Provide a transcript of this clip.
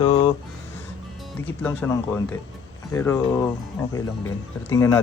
So, dikit lang siya ng konti. Pero okay lang din. Pero tingnan natin.